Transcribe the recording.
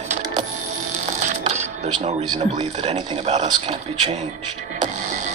There's no reason to believe that anything about us can't be changed.